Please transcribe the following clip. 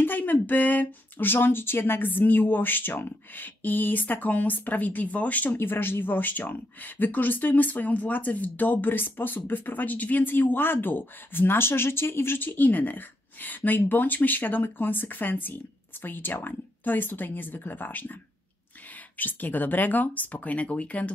Pamiętajmy, by rządzić jednak z miłością i z taką sprawiedliwością i wrażliwością. Wykorzystujmy swoją władzę w dobry sposób, by wprowadzić więcej ładu w nasze życie i w życie innych. No i bądźmy świadomi konsekwencji swoich działań. To jest tutaj niezwykle ważne. Wszystkiego dobrego, spokojnego weekendu.